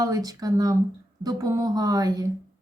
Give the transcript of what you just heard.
Галичка нам допомагає.